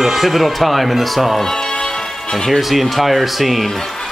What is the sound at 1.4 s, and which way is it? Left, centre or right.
Speech, centre.